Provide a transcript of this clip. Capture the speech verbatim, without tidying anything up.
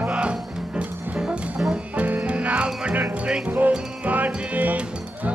Now when the cinco Madres.